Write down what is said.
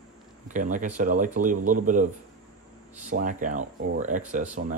Okay, and like I said, I like to leave a little bit of slack out or excess on that.